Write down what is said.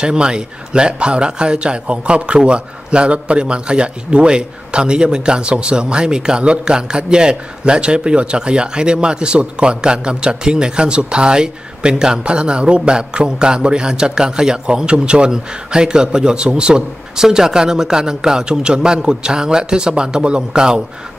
ช้ใหม่ และภาระค่าใช้จ่ายของครอบครัว และลดปริมาณขยะอีกด้วยทางนี้ยังเป็นการส่งเสริมให้มีการลดการคัดแยก และใช้ประโยชน์จากขยะให้ได้มากที่สุดก่อนการกำจัดทิ้งในขั้นสุดท้าย เป็นการพัฒนารูปแบบโครงการบริหารจัดการขยะของชุมชน ให้เกิดประโยชน์สูงสุด ซึ่งจากการดำเนินการดังกล่าวชุมชนบ้านกุดช้างและเทศบาลตำบลลมเก่า